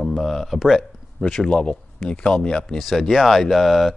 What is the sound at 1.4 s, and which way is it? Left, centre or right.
Speech, left.